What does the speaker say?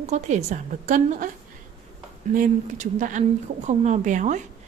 Có thể giảm được cân nữa ấy. Nên chúng ta ăn cũng không no béo ấy.